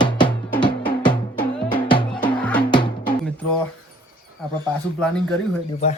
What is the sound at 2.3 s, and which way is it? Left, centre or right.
Music, centre.